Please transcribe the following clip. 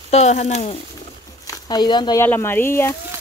Todos andan ayudando allá a la María.